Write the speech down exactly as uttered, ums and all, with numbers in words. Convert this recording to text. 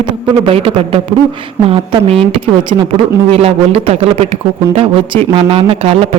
తప్పులు బయటపడ్డప్పుడు, మా అత్త మీ ఇంటికి వచ్చినప్పుడు నువ్వు ఇలా ఒళ్ళు తగలపెట్టుకోకుండా వచ్చి మా నాన్న కాళ్ళ.